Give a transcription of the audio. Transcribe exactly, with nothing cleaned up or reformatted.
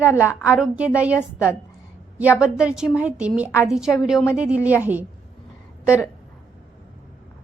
आरोग्यदायी असतात याबद्दलची माहिती मी आधीच्या व्हिडिओमध्ये दिली आहे. तर.